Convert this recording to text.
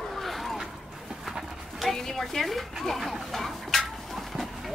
Do you need more candy? Yeah.